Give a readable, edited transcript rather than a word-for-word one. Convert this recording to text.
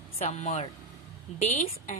Summer. Days.